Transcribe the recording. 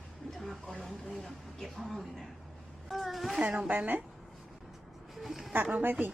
ไม่ต้องมากดลงตรงนี้หรอกเก็บห้องอยู่นะ ใส่ลงไปไหม ตักลงไปสิ